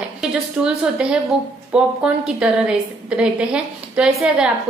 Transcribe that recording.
है। जो स्टूल्स होते हैं वो पॉपकॉर्न की तरह रहते हैं। तो ऐसे अगर आपको